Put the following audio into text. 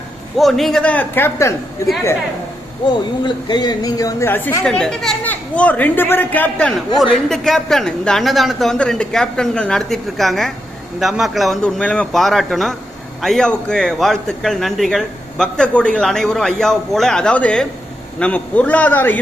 ஓ, நீங்க தான் கேப்டன் இதுக்கு. ஓ, இவங்களுக்கு கை நீங்க வந்து அசிஸ்டன்ட். ஓ, ரெண்டு பேரும் கேப்டன். ஓ, ரெண்டு கேப்டன். இந்த அன்னதானத்தை வந்து ரெண்டு கேப்டன்கள் நடத்திட்டு இருக்காங்க. இந்த அம்மாக்களை வந்து உண்மையிலுமே பாராட்டணும். ஐயாவுக்கு வாழ்த்துக்கள், நன்றிகள். பக்த கோடிகள் அனைவரும் ஐயாவை போல, அதாவது நம்ம பொருளாதார